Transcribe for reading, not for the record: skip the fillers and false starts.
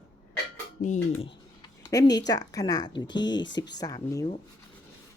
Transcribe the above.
นี่ เล่มนี้จะขนาดอยู่ที่ 13 นิ้ว